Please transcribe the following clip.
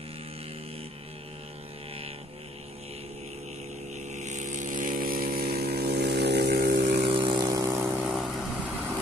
(no speech)